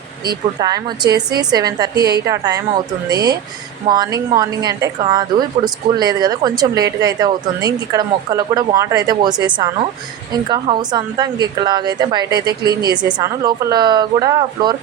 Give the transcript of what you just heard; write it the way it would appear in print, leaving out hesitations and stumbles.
ఇప్పుడు టైం వచ్చేసి 7:38 ఆ టైం అవుతుంది. మార్నింగ్ మార్నింగ్ అంటే కాదు, ఇప్పుడు స్కూల్ లేదు కదా, కొంచెం లేట్గా అయితే అవుతుంది. ఇంక ఇక్కడ మొక్కలకు కూడా వాటర్ అయితే పోసేసాను. ఇంకా హౌస్ అంతా ఇంక ఇక్కలాగైతే బయట అయితే క్లీన్ చేసేసాను. లోపల కూడా ఫ్లోర్.